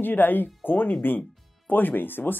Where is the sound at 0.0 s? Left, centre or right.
Left.